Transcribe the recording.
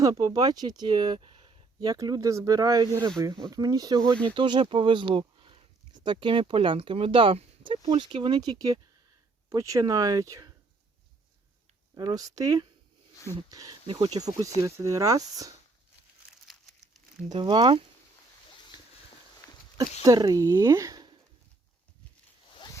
Побачити, як люди збирають гриби. От мені сьогодні теж повезло з такими полянками. Да, це польські, вони тільки починають рости. Не хочу фокусуватися. Раз, два, три.